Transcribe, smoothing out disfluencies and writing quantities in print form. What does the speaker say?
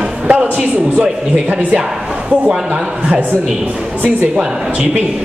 到了75岁，你可以看一下，不管男还是女，心血管疾病。